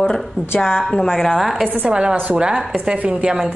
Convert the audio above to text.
Ya no me agrada. Este se va a la basura. Este definitivamente.